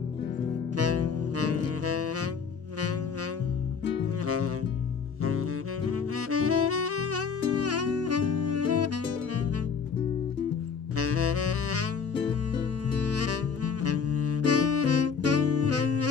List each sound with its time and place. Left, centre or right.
0.7 s saxophone: right
5.9 s saxophone: right
11.0 s saxophone: right
12.9 s music: right